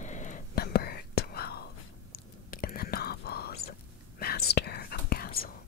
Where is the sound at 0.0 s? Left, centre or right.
Left.